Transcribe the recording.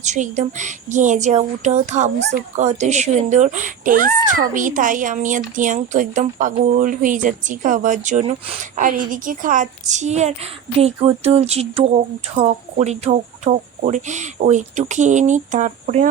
একদম গেঁজা ওটাও Thums up, কত সুন্দর টেস্ট হবে। তাই আমি আর দিয়াং তো একদম পাগল হয়ে যাচ্ছি খাবার জন্য। আর এদিকে খাচ্ছি আর ঢেকুর তুলছি ঢক ঢক করে, ঢক ঢক করে। ও একটু খেয়ে নিই, তারপরে।